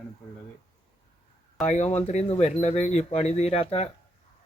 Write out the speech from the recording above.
ഇപ്പോൾ ഉള്ളത്. കായിക മന്ത്രി എന്ന് വരുന്നത് ഈ പണി തീരാത്ത.